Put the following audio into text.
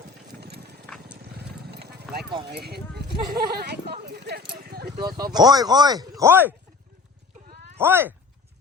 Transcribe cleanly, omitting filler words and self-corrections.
หลายกล่องเลย ตัวเขา คอย คอย คอย คอย